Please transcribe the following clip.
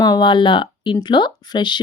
వాళ్ళ ఇంట్లో ఫ్రెష్.